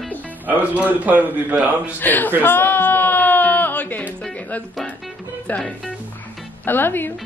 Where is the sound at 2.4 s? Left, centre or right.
Left.